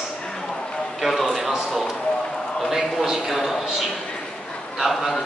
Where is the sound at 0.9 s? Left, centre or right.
Centre.